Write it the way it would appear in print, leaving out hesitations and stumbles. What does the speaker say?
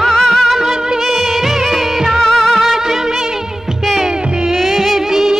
तेरे राज में कैसे।